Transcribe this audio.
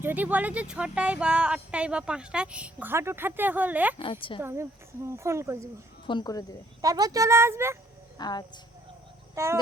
যদি বলে যে 6টায় বা 8টায় বা 5টায় ঘট উঠাতে হলে, তো আমি ফোন করে দেবো। ফোন করে দেবে। তারপর চলে আসবে। আচ্ছা। তারপর।